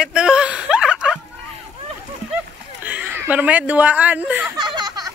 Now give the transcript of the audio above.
Itu. Mermaid duaan.